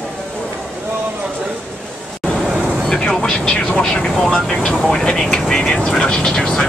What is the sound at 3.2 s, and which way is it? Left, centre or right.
Vehicle, centre.